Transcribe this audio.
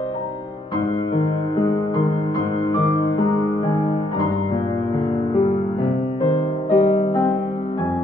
(no speech)